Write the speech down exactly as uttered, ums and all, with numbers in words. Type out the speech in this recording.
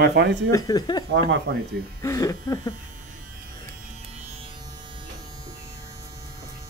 I funny to you? How am I funny to you?